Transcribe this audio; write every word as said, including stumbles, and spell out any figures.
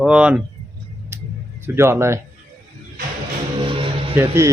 คน สุดยอดเลย เขตที่